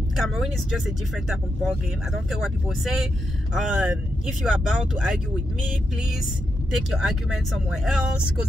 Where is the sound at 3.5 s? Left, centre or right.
Centre.